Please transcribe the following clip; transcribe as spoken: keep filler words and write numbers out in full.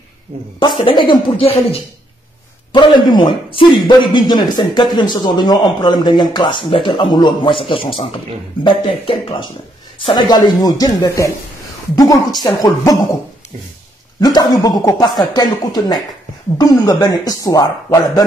Parce que da ngay dem pour jeexale ji. Problème bi mooy série yu bëri bi ñu demee ba seen quatrième saison, dañoo am problème, dañ leen classe. Mbetteel amul loolu mooy sa question sànq bi. Mbetteel kenn classe leen. Sénégalais ñoo jël Mbetteel, dugal ko ci seen xol, bëgg ko. Lu tax ñu bëgg ko? Parce que kenn ku ci nekk dund nga benn histoire wala benn.